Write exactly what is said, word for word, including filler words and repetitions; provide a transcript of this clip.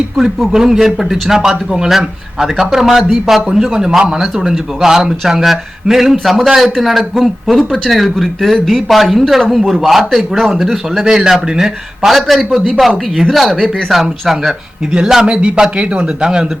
தீக்குளிப்புகளும் ஏற்பட்டுச்சுன்னா பாத்துக்கோங்களேன். அதுக்கப்புறமா தீபா கொஞ்சம் கொஞ்சமா மனசு உடைஞ்சு போக ஆரம்பிச்சாங்க. மேலும் சமுதாயத்தில் நடக்கும் பொது பிரச்சனைகள் குறித்து தீபா இன்றளவும் ஒரு வார்த்தை கூட வந்துட்டு சொல்லவே இல்லை அப்படின்னு பல பேர் இப்போ தீபாவுக்கு எதிராகவே பேச ஆரம்பிச்சாங்க. இது எல்லாமே தீபா கேட்டு வந்து தாங்க வந்துட்டு.